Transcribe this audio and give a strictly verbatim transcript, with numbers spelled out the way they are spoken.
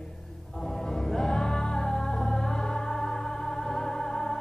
All night.